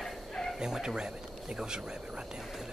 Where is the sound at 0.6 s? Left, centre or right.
Centre.